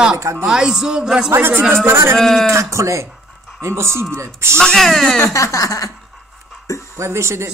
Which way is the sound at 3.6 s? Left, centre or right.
Right.